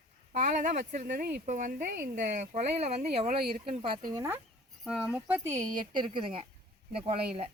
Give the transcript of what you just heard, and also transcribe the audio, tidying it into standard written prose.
பாலை தான் வச்சுருந்தது. இப்போ வந்து இந்த கொலையில் வந்து எவ்வளோ இருக்குன்னு பார்த்தீங்கன்னா 38 இருக்குதுங்க இந்த கொலையில்.